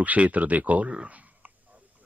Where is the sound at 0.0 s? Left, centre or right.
Right.